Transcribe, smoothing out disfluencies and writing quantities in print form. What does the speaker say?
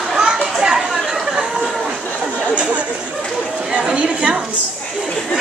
Yeah, we need accountants.